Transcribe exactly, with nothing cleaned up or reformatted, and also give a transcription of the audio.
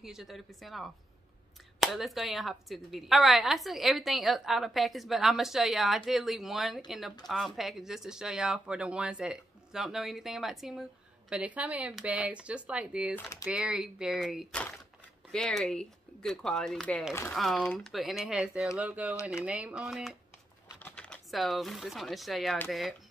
You get your thirty percent off. But let's go ahead and hop into the video. All right, I took everything else out of package, but I'm gonna show y'all. I did leave one in the um, package just to show y'all for the ones that don't know anything about Temu. But they come in bags just like this. Very, very, very good quality bags. Um, but and it has their logo and their name on it. So just want to show y'all that.